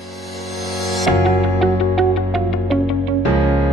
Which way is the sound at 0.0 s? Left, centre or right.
Centre.